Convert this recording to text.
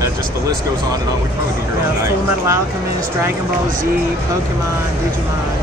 Just the list goes on and on. We'd probably be here all night. Full Metal Alchemist, Dragon Ball Z, Pokemon, Digimon.